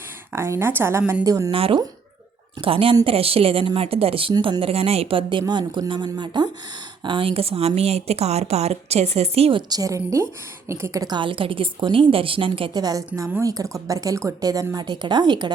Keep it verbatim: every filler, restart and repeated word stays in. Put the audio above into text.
అయినా చాలామంది ఉన్నారు, కానీ అంత రష్ లేదనమాట. దర్శనం తొందరగానే అయిపోద్దేమో అనుకున్నామన్నమాట. ఇంకా స్వామి అయితే కారు పార్క్ చేసేసి వచ్చారండి. ఇంక ఇక్కడ కాలు కడిగేసుకొని దర్శనానికి అయితే వెళ్తున్నాము. ఇక్కడ కొబ్బరికాయలు కొట్టేదన్నమాట. ఇక్కడ ఇక్కడ.